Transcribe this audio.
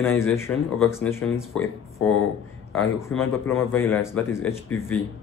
Immunization or vaccinations for human papillomavirus, that is HPV.